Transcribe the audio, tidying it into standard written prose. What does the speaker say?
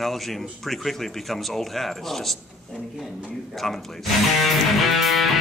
And pretty quickly it becomes old hat. It's just commonplace.